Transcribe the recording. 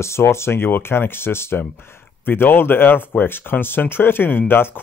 Svartsengi volcanic system, with all the earthquakes concentrating in that